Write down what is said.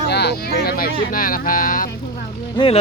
เจอกันใหม่คลิปหน้านะครับ นี่เหรอ